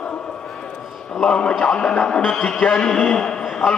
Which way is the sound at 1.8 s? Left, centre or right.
Centre.